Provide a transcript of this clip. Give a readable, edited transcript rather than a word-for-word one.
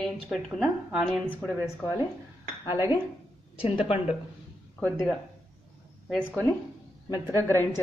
వేయించి పెట్టుకున్న ఆనియన్స్ కూడా వేసుకోవాలి. అలాగే చింతపండు కొద్దిగా వేసుకొని మెత్తగా గ్రైండ్.